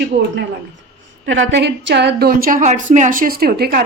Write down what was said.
गोड नाही लागत. तर आता हे 2-4 हार्ट्स मी असेच ठेवते, कारण.